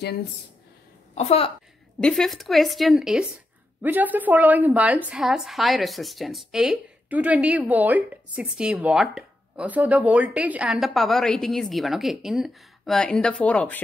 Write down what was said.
The fifth question is, which of the following bulbs has high resistance? A, 220 volt, 60 watt. So the voltage and the power rating is given, okay, in the four options.